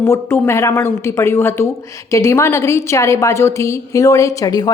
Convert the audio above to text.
મોટું મહેરામણ ઉમટી પડ્યું હતું કે ઢીમા નગરી ચારે બાજુથી હિલોળે ચડી હોય.